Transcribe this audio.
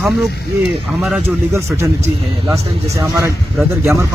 हम लोग ये हमारा जो लीगल फ्रेटर्निटी है, लास्ट टाइम जैसे हमारा ब्रदर ग्यामर।